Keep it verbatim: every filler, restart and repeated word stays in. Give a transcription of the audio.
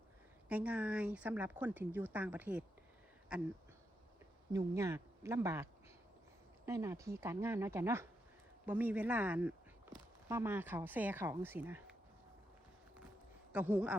ง่ายๆสำหรับคนที่อยู่ต่างประเทศ อันยุ่งยากลำบาก ในหน้าที่การงานเนาะจ้ะเนาะบ่มีเวลาอั่นมามาเขาแซ่เขาจังซี่นะก็หุงเอา